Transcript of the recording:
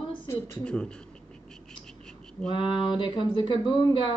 Want to see a 2. Wow, there comes the kaboom, guys.